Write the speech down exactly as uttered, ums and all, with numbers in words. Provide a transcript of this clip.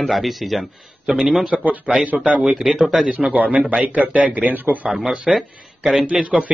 Rabi season. जो minimum support price होता है वो एक रेट होता है जिसमें गवर्नमेंट बाई करता है ग्रेन्स को फार्मर से। करेंटली इसको।